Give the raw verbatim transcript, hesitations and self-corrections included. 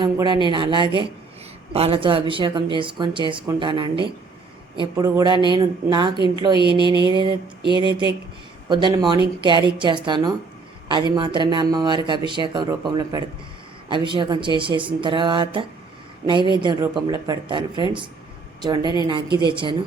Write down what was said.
కూడా నేను అలాగే పాలతో అభిషేకం చేసుకొని చేసుకుంటానండి. ఎప్పుడు కూడా నేను నాకు ఇంట్లో నేను ఏదైతే ఏదైతే పొద్దున్న మార్నింగ్ క్యారీ చేస్తానో అది మాత్రమే అమ్మవారికి అభిషేకం రూపంలో పెడ అభిషేకం చేసేసిన తర్వాత నైవేద్యం రూపంలో పెడతాను ఫ్రెండ్స్. చూడండి, నేను అగ్గి తెచ్చాను.